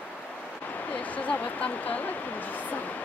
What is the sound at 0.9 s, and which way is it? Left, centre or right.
Speech, left.